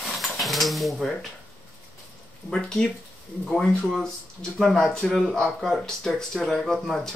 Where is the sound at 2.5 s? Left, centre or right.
Centre.